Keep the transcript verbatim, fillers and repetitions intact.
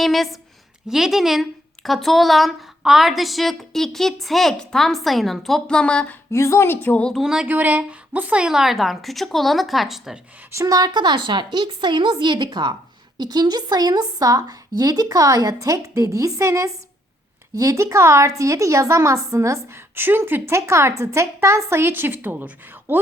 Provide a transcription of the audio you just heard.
yedinin katı olan ardışık iki tek tam sayının toplamı yüz on iki olduğuna göre bu sayılardan küçük olanı kaçtır? Şimdi arkadaşlar ilk sayınız yedi K. İkinci sayınızsa yedi K'ya tek dediyseniz yedi K artı yedi yazamazsınız. Çünkü tek artı tekten sayı çift olur. O